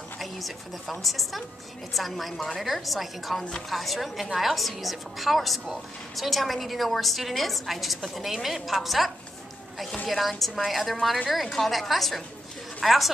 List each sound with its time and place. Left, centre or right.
0.2 s a woman's voice: centre